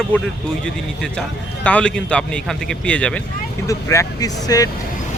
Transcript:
বোর্ডের বই যদি নিতে চান তাহলে কিন্তু আপনি এখান থেকে পেয়ে যাবেন। কিন্তু প্র্যাকটিস সেট।